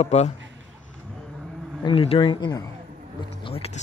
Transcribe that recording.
And you're doing, you know, look at the